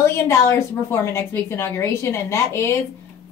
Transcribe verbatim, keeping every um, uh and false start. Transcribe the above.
Million dollars to perform at next week's inauguration, and that is